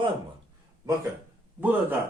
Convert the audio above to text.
Var mı? Bakın burada.